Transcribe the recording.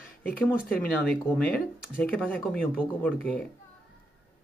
Es que hemos terminado de comer. ¿Sabéis qué pasa? He comido poco porque.